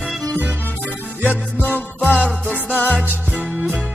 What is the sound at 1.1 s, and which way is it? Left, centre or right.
Music, right.